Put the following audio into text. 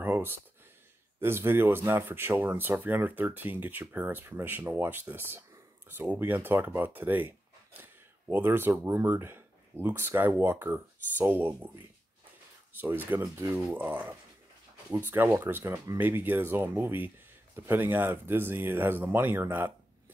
Host. This video is not for children, so if you're under 13, get your parents' permission to watch this. So what are we going to talk about today? Well, there's a rumored Luke Skywalker solo movie. So he's going to do, Luke Skywalker is going to maybe get his own movie, depending on if Disney has the money or not.